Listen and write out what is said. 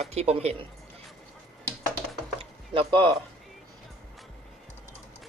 ที่ผมเห็น แล้วก็